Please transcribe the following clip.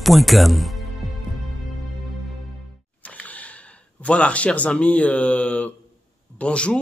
.com. Voilà, chers amis, bonjour.